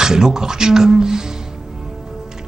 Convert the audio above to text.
Խելոք աղջիկ է։